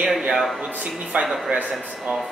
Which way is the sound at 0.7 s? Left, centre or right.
Right.